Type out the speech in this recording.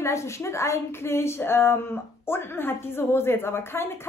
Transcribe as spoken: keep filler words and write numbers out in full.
Gleiche Schnitt eigentlich. Ähm, unten hat diese Hose jetzt aber keine